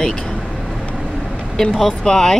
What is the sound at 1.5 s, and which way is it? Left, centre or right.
Speech, centre.